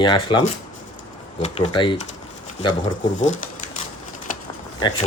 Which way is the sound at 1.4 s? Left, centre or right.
Left.